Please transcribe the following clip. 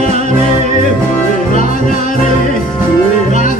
燃え上がれ燃え上。